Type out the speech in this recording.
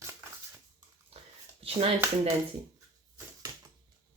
Починаємо з тенденцій.